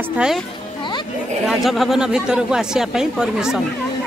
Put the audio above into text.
ଥାଏ ରାଜଭବନ ଭିତରକୁ ଆସିବା ପାଇଁ ପରମିସନ୍।